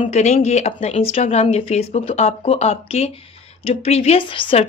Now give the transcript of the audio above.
करेंगे अपना इंस्टाग्राम या फेसबुक तो आपको आपके जो प्रीवियस सर्च।